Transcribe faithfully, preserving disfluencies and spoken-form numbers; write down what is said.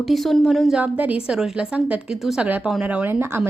मोठी सून म्हणून जबाबदारी सरोजला सांगतात की तू सगळ्या पाहुण्या रावळ्यांना.